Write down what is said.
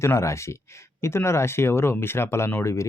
ಮಿಥುನ ರಾಶಿ. ಮಿಥುನ ರಾಶಿಯವರು ಮಿಶ್ರ ಫಲ ನೋಡುವಿರಿ.